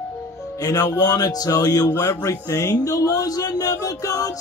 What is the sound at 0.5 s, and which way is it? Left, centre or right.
Speech, left.